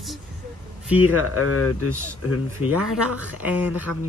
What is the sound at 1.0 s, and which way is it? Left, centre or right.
Speech, left.